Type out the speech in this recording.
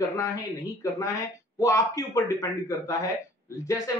करना है नहीं करना है वो आपके ऊपर डिपेंड करता है। जैसे।